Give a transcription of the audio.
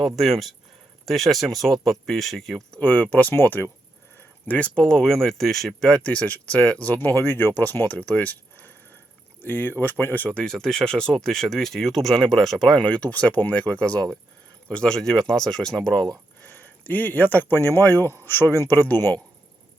От дивимось. 1700 підписчиків, просмотрів. 2,5 тисячі, 5 тисяч. Це з одного відео просмотрів. То есть, і ви ж ось, дивіться, 1600, 1200. YouTube же не бреше, правильно? YouTube все помне, як ви казали. Ось навіть 19 щось набрало. І я так розумію, що він придумав.